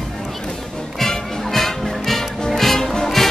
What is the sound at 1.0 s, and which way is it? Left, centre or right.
Music, centre.